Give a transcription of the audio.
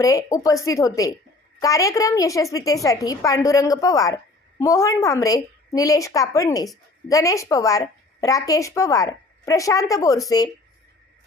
उपस्थित होते. कार्यक्रम यशस्वीतेसाठी पांडुरंग पवार, मोहन भामरे, निलेश कापडणीस, गणेश पवार, राकेश पवार, प्रशांत बोरसे.